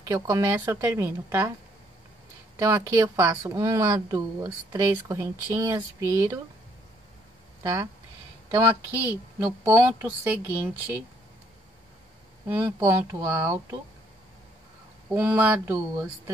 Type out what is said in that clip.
Que eu começo, eu termino, tá? Então, aqui eu faço uma, duas, três correntinhas, viro, tá? Então, aqui no ponto seguinte, um ponto alto, uma, duas,